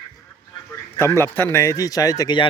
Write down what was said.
สำหรับท่านไหนที่ใช้จักรยาน